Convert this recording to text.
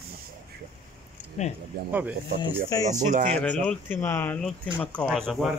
Una coscia. L'abbiamo portato via con Stai a sentire l'ambulanza. l'ultima cosa. Ecco, guarda.